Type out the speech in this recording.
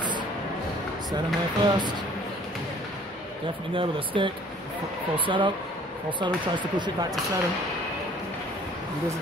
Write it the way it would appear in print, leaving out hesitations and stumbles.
Sedum there first. Definitely there with a stick. Falsetto. Falsetto tries to push it back to Sedum. He doesn't.